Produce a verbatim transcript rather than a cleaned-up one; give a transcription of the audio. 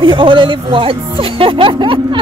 You only live once.